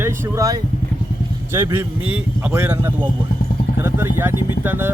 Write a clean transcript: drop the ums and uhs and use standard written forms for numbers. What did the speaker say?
जय शिवराय, जय भीम. मी अभय रंगनाथ वाबळ. खरं तर या निमित्तानं.